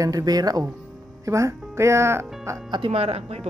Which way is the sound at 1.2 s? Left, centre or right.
Right.